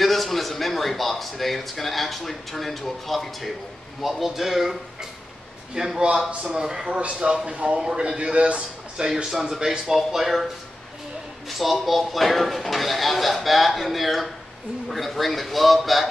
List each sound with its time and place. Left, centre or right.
0.0 s a man's voice: centre
5.8 s speech: centre
7.0 s a man's voice: right
9.1 s a man's voice: centre
11.4 s a man's voice: centre